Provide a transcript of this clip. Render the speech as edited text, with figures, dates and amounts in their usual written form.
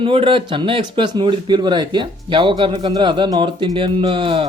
ನೋಡ್ರ ಚೆನ್ನೈ ಎಕ್ಸ್ಪ್ರೆಸ್ ನೋಡಿದ ಫೀಲ್ ಬರೈತಿ. ಯಾವ ಕಾರಣಕ್ಕಂದ್ರ ಅದ ನಾರ್ತ್ ಇಂಡಿಯನ್.